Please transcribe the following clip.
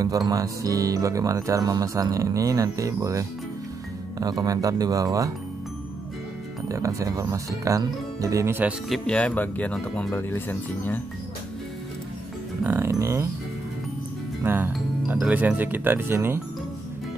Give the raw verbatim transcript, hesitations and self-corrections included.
Informasi bagaimana cara memesannya ini nanti boleh uh, komentar di bawah. Nanti akan saya informasikan. Jadi ini saya skip ya bagian untuk membeli lisensinya. Nah ini, nah ada lisensi kita di sini.